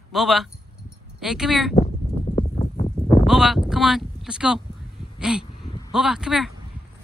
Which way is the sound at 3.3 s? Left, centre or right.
Centre.